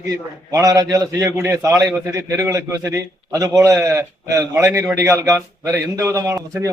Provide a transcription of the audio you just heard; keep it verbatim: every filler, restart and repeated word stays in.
மாநகராட்சியால் செய்யக்கூடிய சாலை வசதி, தெருவிளக்கு வசதி, அதுபோல அஹ், மழைநீர் வடிகால் கான், வேற எந்த விதமான வசதியும்.